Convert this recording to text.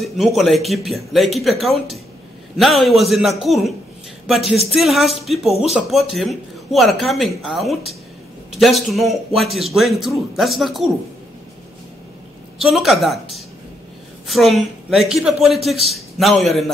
Ni huko Laikipia, Laikipia County. Now he was in Nakuru, but he still has people who support him who are coming out just to know what he's going through. That's Nakuru. So look at that. From Laikipia politics, now you are in